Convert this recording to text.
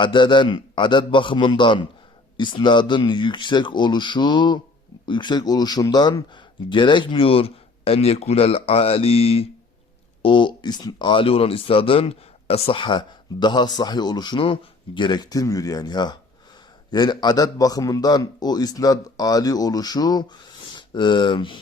Adet bakımından isnadın yüksek oluşundan gerekmiyor en yekunel ali, o ali olan isnadın esahha, daha sahih oluşunu gerektirmiyor yani ha. Yani adet bakımından o isnad ali oluşu.